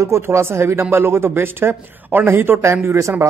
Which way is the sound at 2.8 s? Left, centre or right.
Right.